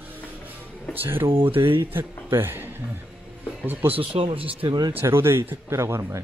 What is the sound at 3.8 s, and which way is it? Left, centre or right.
Speech, right.